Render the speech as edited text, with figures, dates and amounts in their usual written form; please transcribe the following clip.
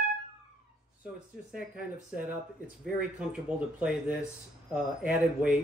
So it's just that kind of setup. It's very comfortable to play this added weight.